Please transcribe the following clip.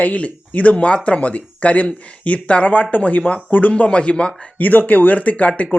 Style ഇത് മാത്രം മതി. കാര്യം ഈ തറവാട്ട് മഹിമ, കുടുംബ മഹിമ ഇതൊക്കെ ഉയർത്തിക്കാട്ടിക്കൊണ്ട്.